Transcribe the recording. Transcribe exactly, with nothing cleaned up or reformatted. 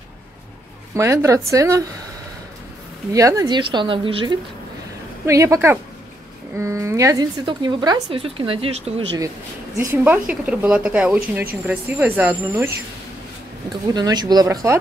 Моя драцена, я надеюсь, что она выживет. Ну, я пока ни один цветок не выбрасываю, все-таки надеюсь, что выживет. Диффенбахия, которая была такая очень-очень красивая, за одну ночь, какую-то ночь была прохладная.